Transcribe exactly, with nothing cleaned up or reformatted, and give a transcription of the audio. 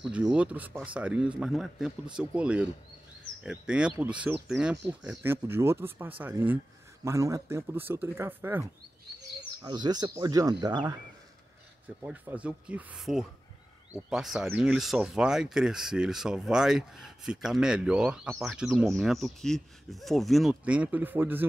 De outros passarinhos, mas não é tempo do seu coleiro. É tempo do seu tempo, é tempo de outros passarinhos, mas não é tempo do seu trinca-ferro. Às vezes você pode andar, você pode fazer o que for. O passarinho ele só vai crescer, ele só vai ficar melhor a partir do momento que for vindo o tempo, ele for desenvolvendo.